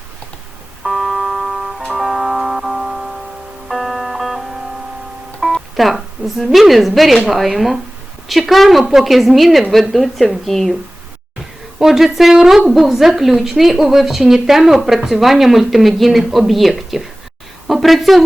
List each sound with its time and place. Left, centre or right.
0.9 s music: centre
3.7 s music: centre
5.5 s a woman's voice: centre
11.8 s a woman's voice: centre
17.7 s a sound: centre